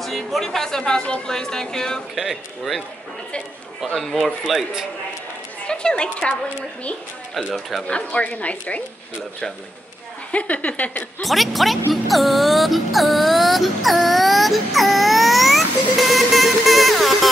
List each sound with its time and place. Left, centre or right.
0.0 s speech: centre
2.1 s speech: centre
3.8 s speech: centre
5.7 s speech: centre
7.8 s speech: centre
10.3 s speech: left
11.2 s speech: centre
11.9 s music: centre